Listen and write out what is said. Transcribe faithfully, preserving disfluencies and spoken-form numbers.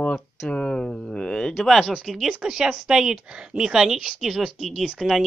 Вот, два жестких диска сейчас стоит, механический жесткий диск на